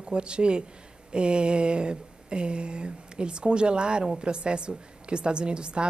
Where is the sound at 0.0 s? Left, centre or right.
Right.